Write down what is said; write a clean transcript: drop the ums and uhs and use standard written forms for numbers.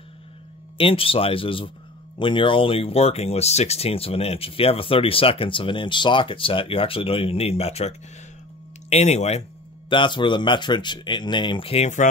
Inch sizes when you're only working with 16ths of an inch. If you have a 32nds of an inch socket set, you actually don't even need metric. Anyway, that's where the Metrinch name came from.